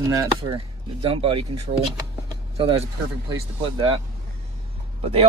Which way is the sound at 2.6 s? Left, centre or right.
Centre.